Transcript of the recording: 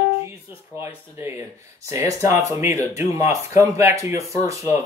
to Jesus Christ today and say, it's time for me to come back to your first love.